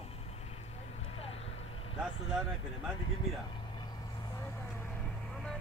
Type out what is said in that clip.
دست درد نکنه، من دیگه می‌رم.